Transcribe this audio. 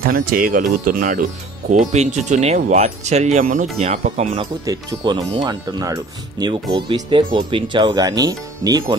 చేయగలుగుతున్నాడు. కోపించుచునే వాత్సల్యమును జ్ఞాపకమునకు తెచ్చుకొనుము అంటున్నాడు. నీవు కోపిస్తే కోపించావు గాని నీకు